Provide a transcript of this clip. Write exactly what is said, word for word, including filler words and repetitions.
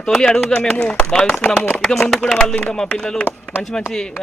తొలి అడుగుగా మేము భావిస్తున్నాము. ఇక ముందు కూడా వాళ్ళు ఇంకా మా పిల్లలు మంచి మంచి.